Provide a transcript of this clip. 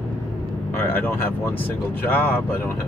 All right, I don't have one single job. I don't have